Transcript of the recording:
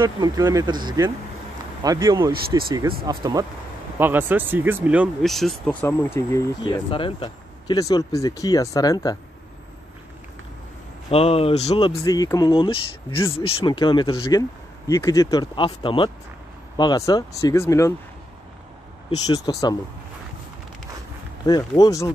4000 километр жүрген, объемы 3,8, автомат, бағасы 8 миллион 390 мың теңге екен. Kia Sorento. Келесі көлік бізде Kia Sorento. Жылы бізде 2013, 103 мың километр жүрген, 2,4 автомат, бағасы 8 миллион 390 мың. Міне, 10 жыл.